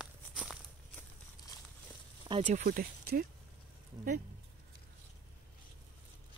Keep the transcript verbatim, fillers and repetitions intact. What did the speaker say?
આજે ફૂટે જોયું? હે?